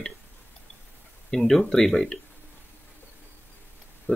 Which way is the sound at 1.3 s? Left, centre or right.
Centre.